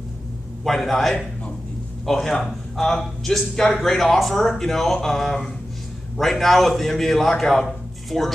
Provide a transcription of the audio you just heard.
Why did I? No. Oh, him. Just got a great offer, you know. Right now with the NBA lockout, 4.